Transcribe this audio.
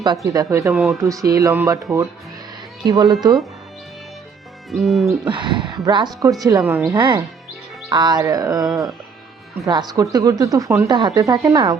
পাখি দেখো, এটা মৌটুসি, লম্বা ঠোঁট। কি বলো তো, ব্রাশ করছিলাম আমি, হ্যাঁ, আর ব্রাশ করতে করতে তো ফোনটা হাতে থাকে না।